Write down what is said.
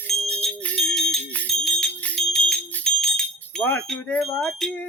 वासुदेवाची.